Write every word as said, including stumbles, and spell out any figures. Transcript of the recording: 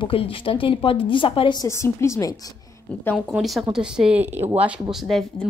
Pouco ele distante, ele pode desaparecer simplesmente. Então, quando isso acontecer, eu acho que você deve.